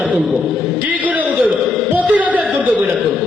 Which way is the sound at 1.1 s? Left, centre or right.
Right.